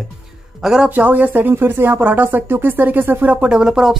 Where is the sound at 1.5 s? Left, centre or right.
Right.